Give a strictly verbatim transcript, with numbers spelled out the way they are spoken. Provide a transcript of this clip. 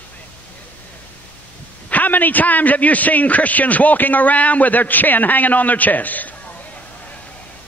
How many times have you seen Christians walking around with their chin hanging on their chest?